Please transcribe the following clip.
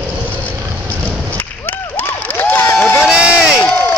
Everybody!